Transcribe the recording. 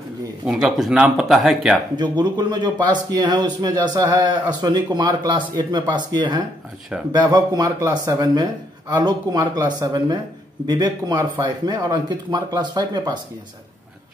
उनका कुछ नाम पता है क्या? जो गुरुकुल में जो पास किए हैं उसमें जैसा है अश्विनी कुमार क्लास 8 में पास किए हैं। अच्छा। वैभव कुमार क्लास 7 में, आलोक कुमार क्लास 7 में, विवेक कुमार 5 में और अंकित कुमार क्लास 5 में पास किए हैं सर।